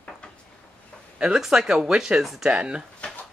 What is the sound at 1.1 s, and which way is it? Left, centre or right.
Speech, centre.